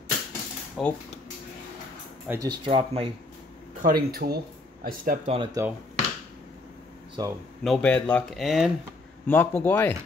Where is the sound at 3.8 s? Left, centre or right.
Right; by 5.8 s centre.